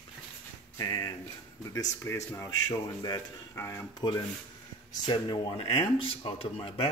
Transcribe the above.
And the display is now showing that I am pulling 71 amps out of my battery.